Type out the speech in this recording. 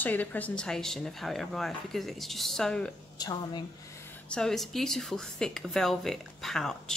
Show you the presentation of how it arrived because it's just so charming. So it's a beautiful thick velvet pouch.